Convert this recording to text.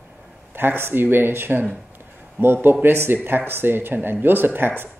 Tax evasion, more progressive taxation, and use the tax.